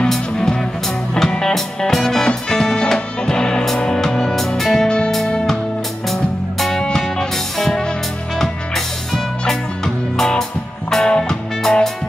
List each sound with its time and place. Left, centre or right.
0.1 s music: centre
4.8 s music: centre